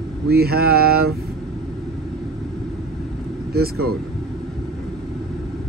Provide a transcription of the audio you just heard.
We have this code.